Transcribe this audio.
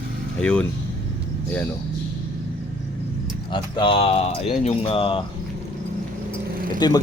Ayun. Ayan oh. At ayan yung ito yung.